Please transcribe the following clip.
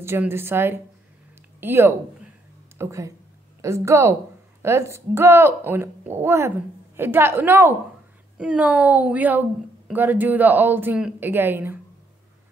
Jump this side. Yo. Okay. Let's go. Let's go. Oh no. What happened? Hey, die. No. No, we have got to do the whole thing again.